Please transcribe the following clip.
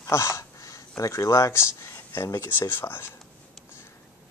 Then I can relax and make it say 5.